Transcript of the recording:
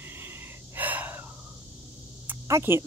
I can't.